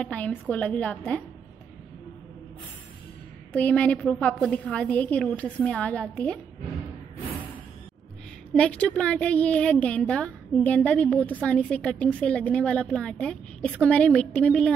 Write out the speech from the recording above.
Time इसको लग जाता है। तो ये मैंने प्रूफ आपको दिखा दिया कि रूट्स इसमें आ जाती है। नेक्स्ट जो प्लांट है ये है गेंदा। गेंदा भी बहुत आसानी से कटिंग से लगने वाला प्लांट है। इसको मैंने मिट्टी में भी लगा।